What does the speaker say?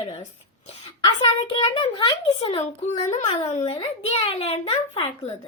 Aşağıdakilerden hangisinin kullanım alanları diğerlerinden farklıdır?